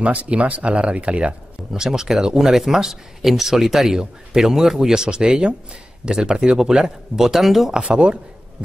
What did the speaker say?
Más y más a la radicalidad. Nos hemos quedado una vez más en solitario, pero muy orgullosos de ello, desde el Partido Popular, votando a favor.